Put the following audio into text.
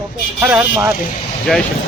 Har Har Mahadev. Jai Shri.